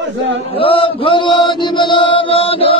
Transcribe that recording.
كل وادي ملامانه.